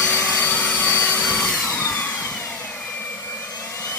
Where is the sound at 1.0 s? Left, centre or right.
Left.